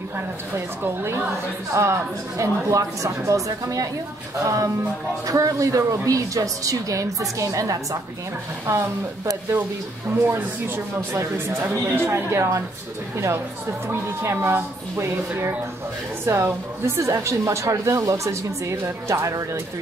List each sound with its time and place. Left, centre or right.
0.8 s speech: right
11.0 s speech: right
13.8 s speech: right